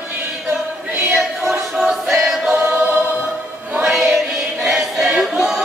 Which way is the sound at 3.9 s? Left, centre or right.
Centre.